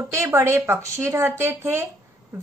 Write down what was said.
छोटे बड़े पक्षी रहते थे।